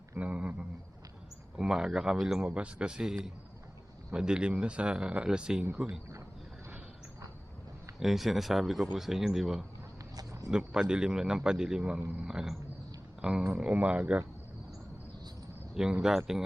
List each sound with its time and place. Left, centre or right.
0.2 s a man's voice: centre
1.5 s a man's voice: centre
7.9 s a man's voice: centre
12.2 s a man's voice: centre
15.7 s a man's voice: centre